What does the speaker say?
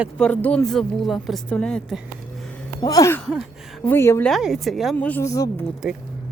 Як пардон забула, представляєте? Виявляється, я можу забути.